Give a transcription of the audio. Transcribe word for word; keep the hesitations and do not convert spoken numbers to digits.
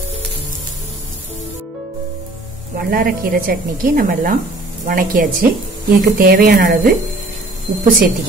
வல்லாரக்கீரை சட்னிக்கு நம்ம எல்லாம் வணக்கியாச்சு. இதுக்கு தேவையான அளவு உப்பு சேர்த்திக்கலாம்.